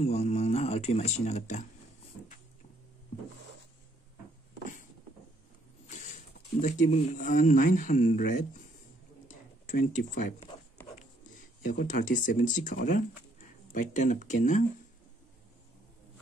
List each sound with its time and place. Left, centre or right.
0.0 s speech: left
5.9 s rodents: left
6.6 s speech: left
9.7 s speech: left
11.6 s speech: left